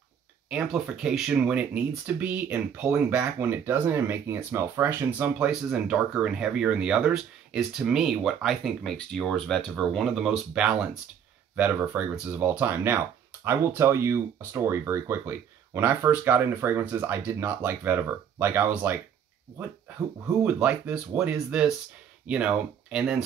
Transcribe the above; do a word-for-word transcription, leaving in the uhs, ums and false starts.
amplification when it needs to be and pulling back when it doesn't and making it smell fresh in some places and darker and heavier in the others is, to me, what I think makes Dior's Vetiver one of the most balanced vetiver fragrances of all time. Now, I will tell you a story very quickly. When I first got into fragrances, I did not like vetiver. Like, I was like, what, who, who would like this? What is this? You know, and then